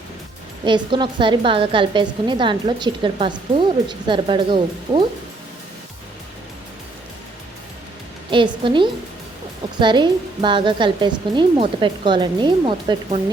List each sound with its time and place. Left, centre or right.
0.6 s a woman's voice: centre
8.3 s a woman's voice: centre